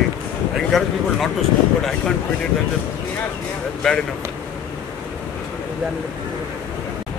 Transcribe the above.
I encourage people not to smoke, but I can't quit it. That's bad enough.